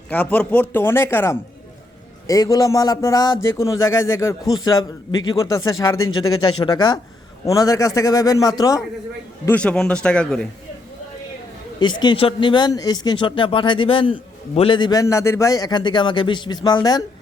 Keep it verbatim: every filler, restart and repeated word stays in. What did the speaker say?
কাপড় পরতে অনেক আরাম। এইগুলো মাল আপনারা যে কোনো জায়গায় জায়গায় খুচরা বিক্রি করতেছে সাড়ে তিনশো থেকে চারশো টাকা, ওনাদের কাছ থেকে পাবেন মাত্র দুইশো পঞ্চাশ টাকা করে। স্ক্রিনশট নেবেন, স্ক্রিনশট নিয়ে পাঠিয়ে দিবেন, বলে দিবেন নাদির ভাই এখান থেকে আমাকে বিশ পিস মাল দেন।